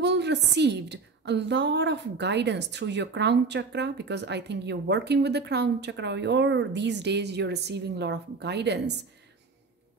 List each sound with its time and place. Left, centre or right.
0.0 s a woman's voice: right